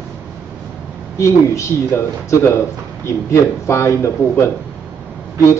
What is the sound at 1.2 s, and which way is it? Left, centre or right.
A man's voice, left.